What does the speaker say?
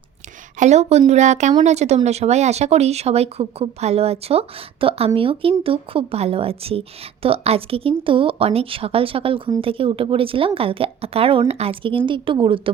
Hello বন্ধুরা, কেমন আছো তোমরা সবাই? আশা করি সবাই খুব খুব ভালো আছো। তো আমিও কিন্তু খুব ভালো আছি। তো আজকে কিন্তু অনেক সকাল সকাল ঘুম থেকে উঠে পড়েছিলাম কালকে, কারণ আজকে কিন্তু একটু গুরুত্ব।